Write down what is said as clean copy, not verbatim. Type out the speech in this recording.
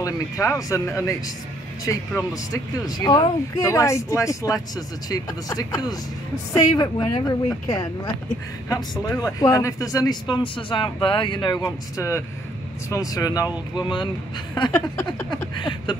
In my cars, and it's cheaper on the stickers, you know. Oh, good idea. The less letters, the cheaper the stickers. Save it whenever we can, right? Absolutely. Well, and if there's any sponsors out there, you know, wants to sponsor an old woman, the